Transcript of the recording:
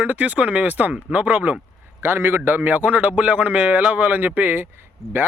అంటే తీసుకోండి, మేము ఇస్తాం, నో ప్రాబ్లం. కానీ మీకు మీ అకౌంట్లో డబ్బులు లేకుండా మేము ఎలా ఇవ్వాలని చెప్పి.